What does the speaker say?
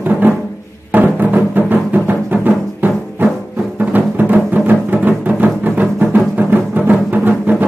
(no speech)